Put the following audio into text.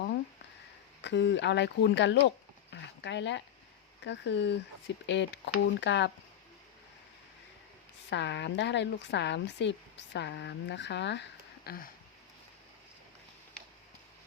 2 คือเอาอะไรคูณกันลูก อ่ะใกล้แล้ว ก็คือ 11 คูณกับ 3 ได้อะไรลูก 33 นะคะอ่ะ